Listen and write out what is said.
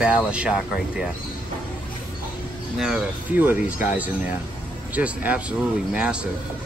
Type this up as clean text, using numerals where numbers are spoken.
Bala shark right there. Now there are a few of these guys in there. Just absolutely massive.